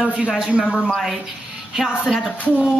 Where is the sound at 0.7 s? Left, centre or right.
Centre.